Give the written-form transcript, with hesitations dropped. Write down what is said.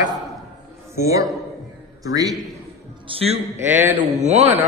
4, 3, 2, and 1.